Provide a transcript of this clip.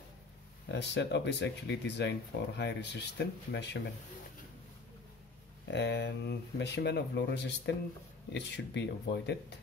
Setup is actually designed for high resistance measurement, and measurement of low resistance, it should be avoided.